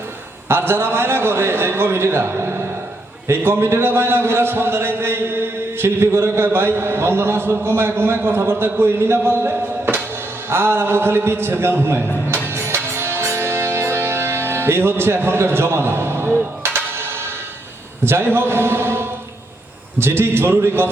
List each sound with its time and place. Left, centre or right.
0.4 s a man's voice: right
12.3 s music: right
18.0 s a man's voice: right